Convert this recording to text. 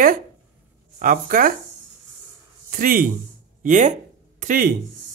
आपका 3, ये 3।